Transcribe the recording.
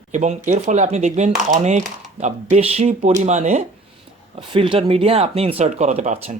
এবং এর ফলে আপনি দেখবেন অনেক বেশি পরিমাণে ফিল্টার মিডিয়া আপনি ইনসার্ট করাতে পারছেন।